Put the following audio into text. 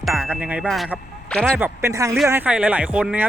ต่างกันยังไงบ้างครับ จะได้แบบเป็นทางเลือกให้ใครหลาย ๆ คนนะครับ